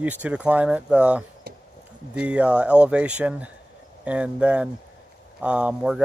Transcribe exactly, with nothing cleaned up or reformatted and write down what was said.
Used to the climate, the, the uh, elevation, and then um, we're